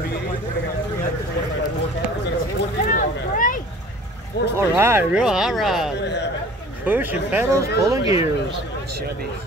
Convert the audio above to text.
All right, real hot rod. Pushing pedals, pulling gears. Chubby.